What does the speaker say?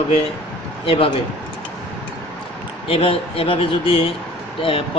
হবে এভাবে। এভাবে যদি।